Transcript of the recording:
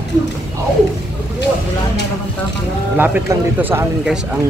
Malapit lang dito sa amin guys ang